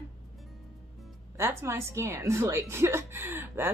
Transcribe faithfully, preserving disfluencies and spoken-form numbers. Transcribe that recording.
That's my skin. Like, that's